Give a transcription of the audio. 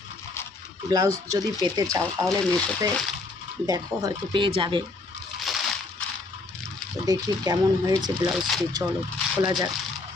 Blouse যদি পেতে চাও তাহলে মিশোতে দেখো, হয়তো পেয়ে যাবে। তো দেখি কেমন হয়েছে ব্লাউজটি, চলো খোলা যাক।